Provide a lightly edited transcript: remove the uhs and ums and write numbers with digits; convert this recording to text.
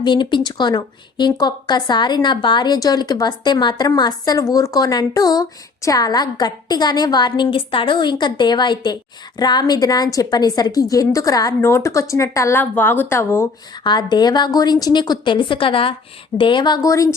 వినిపించుకోను. ఇంకొక్కసారి నా భార్య జోలికి వస్తే మాత్రం అస్సలు ఊరుకోనంటూ చాలా గట్టిగానే వార్నింగ్ ఇస్తాడు. ఇంకా దేవా అయితే రామిదినా అని చెప్పనేసరికి, ఎందుకురా నోటుకొచ్చినట్టల్లా వాగుతావు? ఆ దేవా గురించి నీకు తెలుసు కదా, దేవా గురించి.